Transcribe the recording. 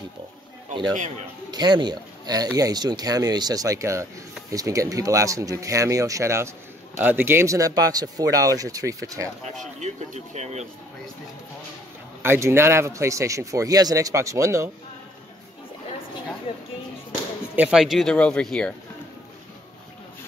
People. Oh, you know? Cameo. Cameo. Yeah, he's doing Cameo. He says like he's been getting people asking him to do Cameo shoutouts. The games in that box are $4 or 3 for 10. Actually, you could do Cameos. I do not have a PlayStation 4. He has an Xbox One, though. He's asking if you have games for the PlayStation. If I do, they're over here.